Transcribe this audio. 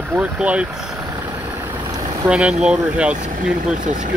Work lights. Front end loader has universal skid.